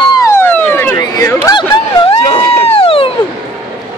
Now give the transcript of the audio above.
Welcome home!